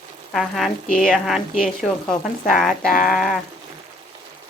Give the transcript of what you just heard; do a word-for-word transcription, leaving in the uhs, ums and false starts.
อาหารเจอาหารเจช่วงเข้าพรรษาจ้า